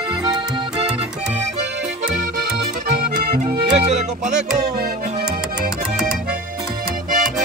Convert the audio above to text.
Y échale, compalejo.